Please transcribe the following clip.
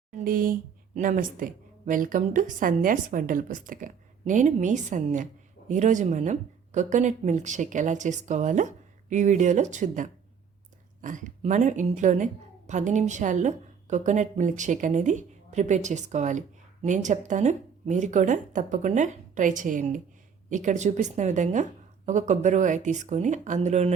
అండి నమస్తే, welcome to Sandhya's వంటల పుస్తకం. నేను మీ సంధ్య. ఈరోజు మనం coconut milk shake ఎలా చేసుకోవాలో ఈ వీడియోలో చూద్దాం. మనం ఇంట్లోనే 10 నిమిషాల్లో coconut milk shake అనేది ప్రిపేర్ చేసుకోవాలి. నేను చెప్తాను, మీరు కూడా తప్పకుండా ట్రై చేయండి. ఇక్కడ చూపిస్తున్న విధంగా ఒక కొబ్బరికాయ తీసుకొని అందులో